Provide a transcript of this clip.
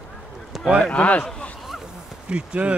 Ouais, dommage. Putain.